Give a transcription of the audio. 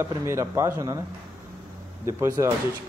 A primeira página, né? Depois a gente